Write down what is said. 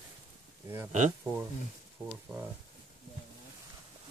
Yeah, about 4 or 5.